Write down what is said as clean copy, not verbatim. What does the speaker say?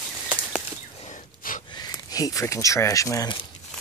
Hate freaking trash, man.